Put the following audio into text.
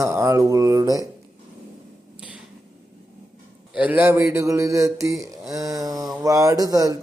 ആളുകളുടെ എല്ലാ വീടുകളിലെത്തി വാർഡ്.